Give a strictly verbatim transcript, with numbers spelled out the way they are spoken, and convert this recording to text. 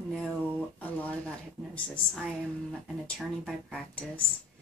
Know a lot about hypnosis. I am an attorney by practice.